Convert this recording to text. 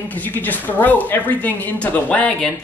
Because you could just throw everything into the wagon.